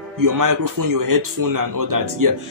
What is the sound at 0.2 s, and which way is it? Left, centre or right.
Speech, right.